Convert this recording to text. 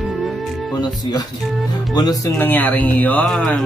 Unos yun. Unos yung nangyari ngayon.